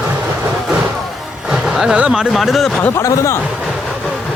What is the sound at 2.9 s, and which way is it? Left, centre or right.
Speech, left.